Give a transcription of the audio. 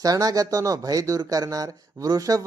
શરણાગતોનો ભય દૂર કરનાર, વૃષભ.